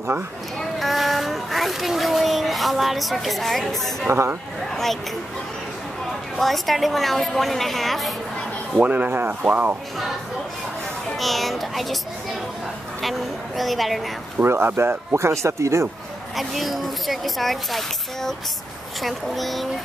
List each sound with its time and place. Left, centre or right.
0.6 s speech: centre
6.3 s speech: centre
8.8 s speech: right
11.1 s speech: centre
13.6 s speech: centre
14.4 s speech: right
15.4 s speech: right
16.3 s speech: centre